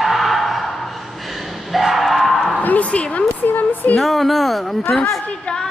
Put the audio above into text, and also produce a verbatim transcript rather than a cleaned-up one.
Let me see, let me see, let me see. No, no, I'm pretty.